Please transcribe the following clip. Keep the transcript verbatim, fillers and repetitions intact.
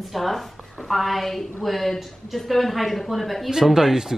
Stuff, I would just go and hide in the corner. But even Sometimes I used to.